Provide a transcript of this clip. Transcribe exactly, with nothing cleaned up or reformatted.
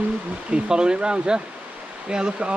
Keep following it round, yeah? Yeah, look at all.